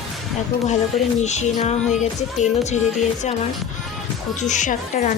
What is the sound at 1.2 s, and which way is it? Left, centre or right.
Music, left.